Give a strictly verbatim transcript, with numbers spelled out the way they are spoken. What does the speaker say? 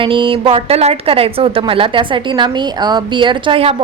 आणि bottle art करायचं होतं मला, त्यासाठी ना मी बियरच्या ह्या.